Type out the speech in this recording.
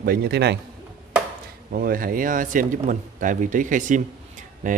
Bị như thế này, mọi người hãy xem giúp mình tại vị trí khay sim này.